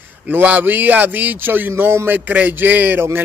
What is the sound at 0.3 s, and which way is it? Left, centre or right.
Speech, right.